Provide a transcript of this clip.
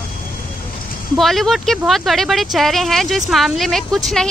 बॉलीवुड के बहुत बड़े बड़े चेहरे हैं जो इस मामले में कुछ नहीं।